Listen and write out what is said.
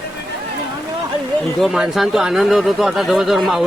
आणि जो माणसांचा आनंद होतो तो आता जवळजवळ मावळ.